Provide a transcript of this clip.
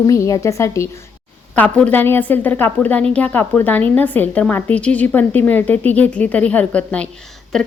तुम्ही याच्यासाठी कापूरदानी असेल तर कापूरदानी घ्या, कापूरदानी नसेल तर मातीची जी पंती मिळते ती घेतली तरी हरकत नाही. तर.